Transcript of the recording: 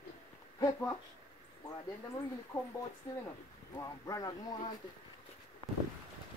Pepper. But dem really come bout still, yuh know. One brand of more.